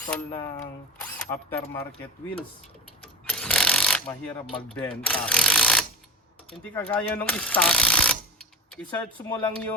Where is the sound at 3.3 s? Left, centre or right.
Centre.